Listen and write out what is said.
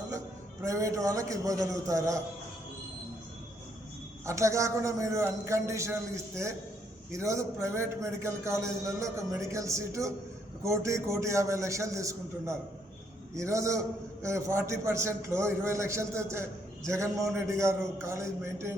Private వాళ్ళకి ఇవ్వగలుగుతారా? అట్లా కాకుండా మీరు అన్కండిషనల్గా ఇస్తే ఈరోజు ప్రైవేట్ మెడికల్ కాలేజీలలో ఒక మెడికల్ సీటు కోటి, కోటి 50 లక్షలు తీసుకుంటున్నారు. ఈరోజు 40%లో 20 లక్షలతో జగన్మోహన్ రెడ్డి గారు కాలేజ్ మెయింటైన్.